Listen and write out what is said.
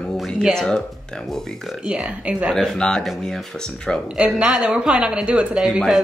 Mood when he gets up, then we'll be good. Yeah, exactly. But if not, then we in for some trouble. If not, then we're probably not gonna do it today because